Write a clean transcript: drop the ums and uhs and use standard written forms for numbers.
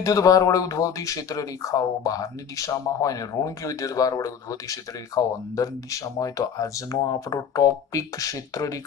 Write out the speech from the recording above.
વિદ્યુત ભાર વડે ઉદ્ભવતી ક્ષેત્ર રેખાઓ બહારની દિશામાં હોય અને ઋણ ક્યુ વિદ્યુત ભાર વડે ઉદ્ભવતી ક્ષેત્ર રેખાઓ અંદરની દિશામાં હોય. તો આજનો આપણો ટોપિક ક્ષેત્ર.